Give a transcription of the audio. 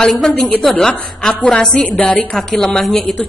Paling penting itu adalah akurasi dari kaki lemahnya itu.